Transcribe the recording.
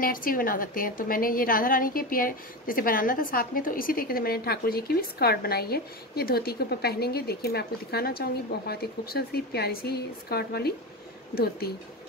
Net से भी बना सकते हैं। तो मैंने ये राधा रानी के पियर जैसे बनाना था साथ में, तो इसी तरीके से मैंने ठाकुर जी की भी स्कर्ट बनाई है। ये धोती के ऊपर पहनेंगे। देखिए मैं आपको दिखाना चाहूँगी, बहुत ही खूबसूरत सी प्यारी सी स्कर्ट वाली धोती।